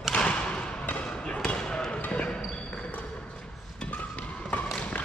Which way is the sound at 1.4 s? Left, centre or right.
Centre.